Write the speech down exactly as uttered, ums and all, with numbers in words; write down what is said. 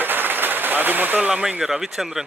அது மட்டும் இல்லாமல் இங்கே ரவிச்சந்திரன்.